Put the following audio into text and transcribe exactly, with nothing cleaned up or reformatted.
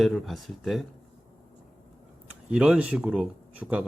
봤을 때 이런 식으로 주가가.